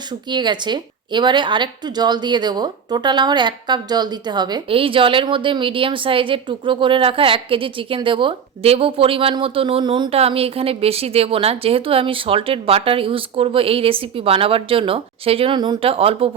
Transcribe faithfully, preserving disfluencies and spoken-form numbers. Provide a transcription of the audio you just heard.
শুকিয়ে গেছে। এবারে আরেকটু জল দিয়ে দেব। টোটাল আমার এক কাপ জল দিতে হবে। এই জলের মধ্যে মিডিয়াম সাইজের টুকরো করে রাখা এক কেজি চিকেন দেব। দেব পরিমাণ মতো নুন। নুনটা আমি এখানে বেশি দেব না, যেহেতু আমি salted butter use করব এই রেসিপি বানাবার জন্য, সেই জন্য নুনটা অল্প।